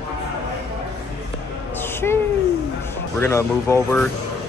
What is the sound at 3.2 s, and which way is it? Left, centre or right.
Speech, centre.